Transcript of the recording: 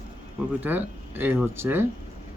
কপিটা এই হচ্ছে।